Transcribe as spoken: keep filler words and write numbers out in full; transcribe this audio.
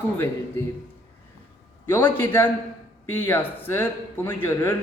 Pul verirdi. Yola gedən bir yazıçı bunu görür.